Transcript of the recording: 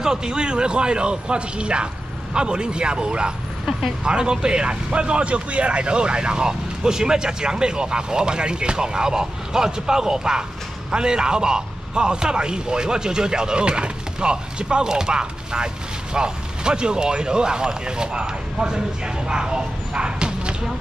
讲伫位你有咧看彼落，看这支啦，啊无恁听无啦。啊，咱讲八来，我讲我招几个来就好来啦吼。无想欲食一人买500块，我莫共恁加讲啦，好无？吼，一包500，按呢啦，好无？吼，沙目鱼皮我招招条就好来，吼，一包500来，吼，我招五个就好啊，吼，一个500来，看啥物钱500块，来。